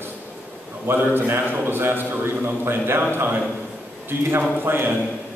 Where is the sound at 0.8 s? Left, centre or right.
Right.